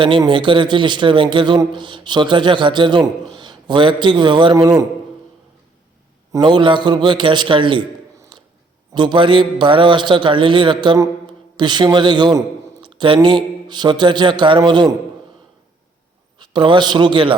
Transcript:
त्यांनी मेहकर येथील स्टेट बँकेतून स्वतःच्या खात्यातून वैयक्तिक व्यवहार म्हणून 9 लाख रुपये कॅश काढली. दुपारी 12 वाजता काढलेली रक्कम पिशवीमध्ये घेऊन त्यांनी स्वतःच्या कारमधून प्रवास सुरू केला.